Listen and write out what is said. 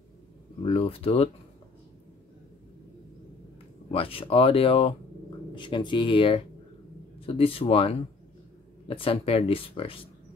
Bluetooth, watch audio, as you can see here. So this one, let's unpair this first.